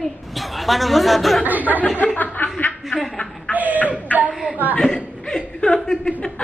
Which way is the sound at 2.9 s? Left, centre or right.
Left.